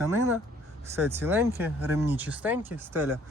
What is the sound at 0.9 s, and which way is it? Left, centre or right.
Speech, centre.